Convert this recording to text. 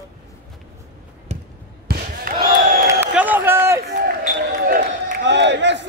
Come on, guys!